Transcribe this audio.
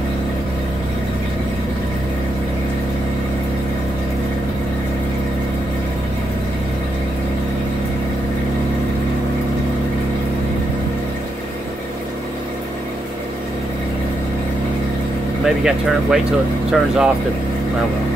Maybe you got to turn it, wait till it turns off to, well,